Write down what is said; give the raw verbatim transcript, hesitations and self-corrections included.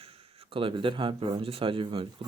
Kalabilir. Her bir öğrenci sadece bir.